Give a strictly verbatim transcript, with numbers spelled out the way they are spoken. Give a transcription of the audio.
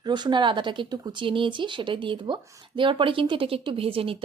রসুন আর আদাটাকে একটু কুচিয়ে নিয়েছি, সেটাই দিয়ে দেবো। দেওয়ার পরে কিন্তু এটাকে একটু ভেজে নিতে।